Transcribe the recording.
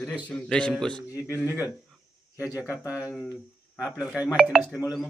रेशीम रेशीम कोष. जे बिल निघल ह्याच्याकरता आपल्याला काही माहिती नसल्यामुळे मग.